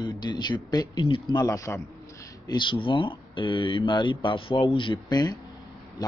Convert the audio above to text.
Je peins uniquement la femme. Et souvent, il m'arrive parfois où je peins la